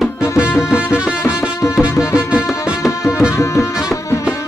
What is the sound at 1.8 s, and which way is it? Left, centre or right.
Music, left.